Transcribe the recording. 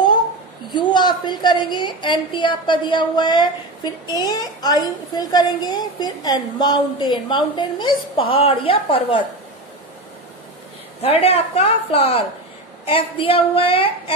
U आप fill करेंगे, NT आपका दिया हुआ है, फिर A I fill करेंगे, फिर N mountain, mountain means पहाड़ या पर्वत। थर्ड है आपका फ्लावर, F दिया हुआ है,